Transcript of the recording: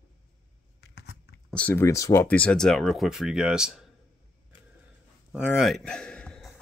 Let's see if we can swap these heads out real quick for you guys. All right.